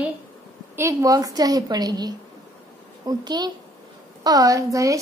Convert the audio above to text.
एक बॉक्स चाहिए पड़ेगी। ओके, और गणेश।